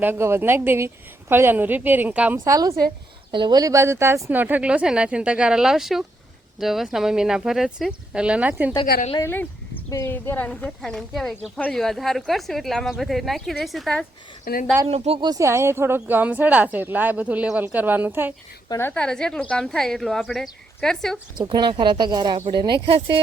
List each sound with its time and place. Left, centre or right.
0.0 s speech: right
2.4 s a woman's voice: right
3.3 s speech: right
3.6 s speech: right
4.3 s speech: right
8.7 s a woman's voice: left
9.2 s a woman's voice: left
10.8 s speech: centre
15.4 s speech: right
16.0 s speech: right
18.9 s speech: centre
21.3 s speech: right